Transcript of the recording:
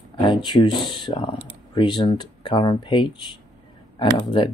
And choose recent current page, and after that.